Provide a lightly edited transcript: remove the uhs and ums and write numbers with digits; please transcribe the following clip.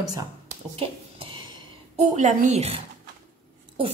Ça, ok? Ou la myrrhe. Ou.